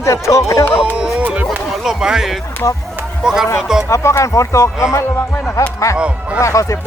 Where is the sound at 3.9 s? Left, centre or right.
Left.